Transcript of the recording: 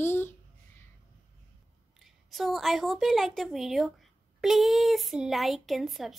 So I hope you like the video. Please like and subscribe.